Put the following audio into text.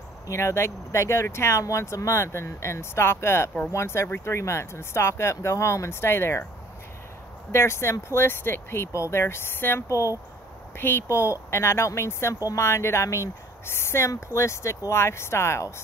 You know, they go to town once a month and stock up, or once every 3 months and stock up and go home and stay there. They're simplistic people. They're simple people, and I don't mean simple-minded. I mean simplistic lifestyles.